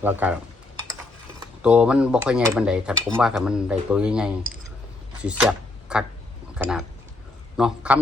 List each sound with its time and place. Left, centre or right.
0.0 s cutlery: centre
1.6 s cutlery: centre
5.2 s a man's voice: centre